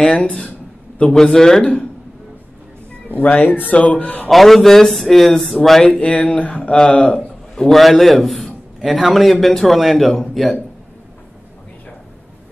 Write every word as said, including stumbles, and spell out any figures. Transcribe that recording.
And the wizard, right? So all of this is right in uh, where I live. And how many have been to Orlando yet? Alguém já?